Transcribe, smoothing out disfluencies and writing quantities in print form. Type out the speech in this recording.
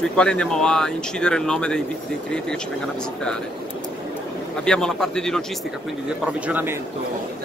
Sui quali andiamo a incidere il nome dei clienti che ci vengono a visitare. Abbiamo la parte di logistica, quindi di approvvigionamento.